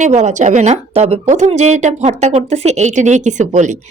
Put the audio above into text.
বলা যাবে না। তবে প্রথম যেটা ভর্তা করতেছি এইটা নিয়ে কিছু বলি।